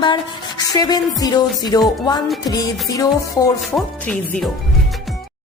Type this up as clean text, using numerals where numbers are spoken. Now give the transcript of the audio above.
7001304430।